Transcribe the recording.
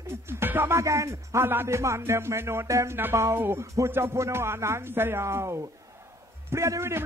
Come again, all of the man them me know them now. Put up on one and say yo. Play the rhythm.